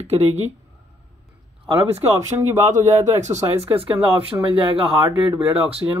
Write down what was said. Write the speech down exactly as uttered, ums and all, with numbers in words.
करेगी। और अब इसके ऑप्शन की बात हो जाए तो एक्सरसाइज का इसके अंदर ऑप्शन मिल जाएगा, heart rate, blood oxygen.